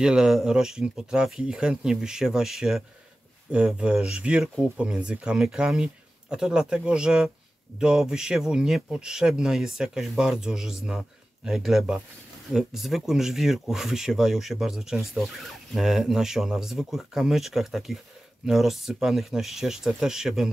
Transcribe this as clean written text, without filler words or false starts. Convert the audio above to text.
Wiele roślin potrafi i chętnie wysiewa się w żwirku, pomiędzy kamykami, a to dlatego, że do wysiewu niepotrzebna jest jakaś bardzo żyzna gleba. W zwykłym żwirku wysiewają się bardzo często nasiona. W zwykłych kamyczkach takich rozsypanych na ścieżce też się będą.